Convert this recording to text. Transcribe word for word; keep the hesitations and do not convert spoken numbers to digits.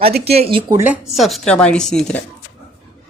ಅದಕ್ಕೆ ಈ ಕೂಡಲೇ ಸಬ್ಸ್ಕ್ರೈಬ್ ಆಗಿ ಸ್ನೇಹಿತರೆ.